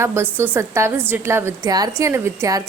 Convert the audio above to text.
227 જેટલા વિદ્યાર્થી અને વિદ્યાર્થી.